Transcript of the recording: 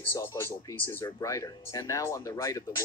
Jigsaw puzzle pieces are brighter, and now on the right of the